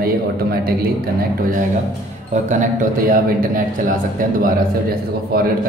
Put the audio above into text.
ये automatically connect हो जाएगा और कनेक्ट होते ही आप इंटरनेट चला सकते हैं दोबारा से। और जैसे इसको फॉरवर्ड।